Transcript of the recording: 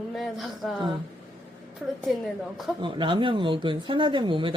몸에다가 프로틴을 넣어? 라면 먹은 산화된 몸에다.